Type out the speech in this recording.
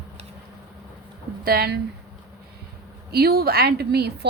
Then You and Me.